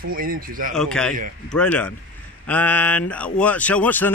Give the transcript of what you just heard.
14 inches out of the water, yeah. Brilliant. And what? So what's the